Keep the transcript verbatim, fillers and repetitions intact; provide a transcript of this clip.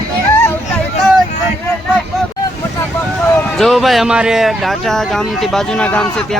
જો ભાઈ, અમારે ડાટા ગામથી બાજુના ગામ છે ત્યાં.